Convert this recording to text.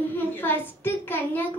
First Kanyakumari.